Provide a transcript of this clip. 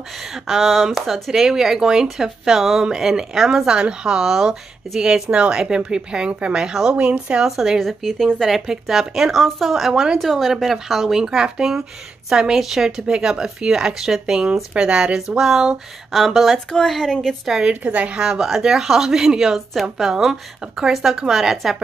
So today we are going to film an Amazon haul. As you guys know, I've been preparing for my Halloween sale, so there's a few things that I picked up, and also I want to do a little bit of Halloween crafting, so I made sure to pick up a few extra things for that as well. But let's go ahead and get started because I have other haul videos to film. Of course, they'll come out at separate